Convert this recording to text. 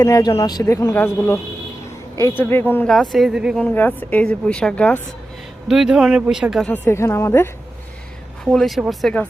নেওয়ার জন্য আসছে। দেখুন গাছগুলো, এই তো বেগুন গাছ, এই যে বেগুন গাছ, এই যে পুঁইশাক গাছ, দুই ধরনের পুঁইশাক গাছ আছে এখানে আমাদের। ফুল এসে পড়ছে গাছ।